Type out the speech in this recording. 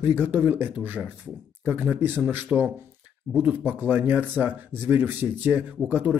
Приготовил эту жертву. Как написано, что будут поклоняться зверю все те, у которых